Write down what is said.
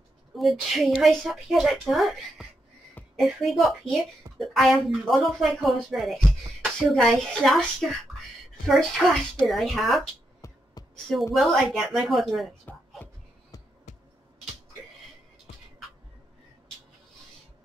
The treehouse up here like that. If we go up here, look, I have none of my cosmetics. So guys, that's the first question I have. So will I get my cosmetics back?